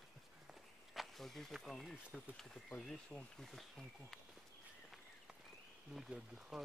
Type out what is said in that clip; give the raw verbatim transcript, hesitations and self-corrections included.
Какой-то там, видишь, кто-то что-то повесил, какую-то сумку. Люди отдыхают.